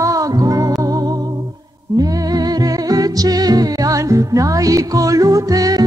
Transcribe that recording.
Nere etxean nahiko lute.